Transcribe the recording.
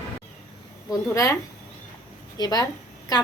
বন্ধুরা, এবার।